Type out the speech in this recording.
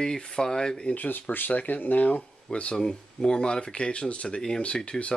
5 inches per second now with some more modifications to the EMC2